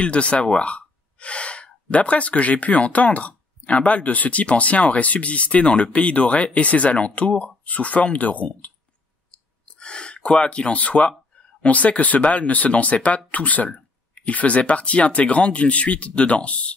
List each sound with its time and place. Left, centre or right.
0.0 s speech: left
9.3 s a sound: left
11.6 s speech: left